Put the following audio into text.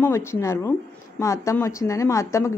వచ్చినారు. మా అత్తమ్మ వచ్చిందని మా అత్తమ్మకి.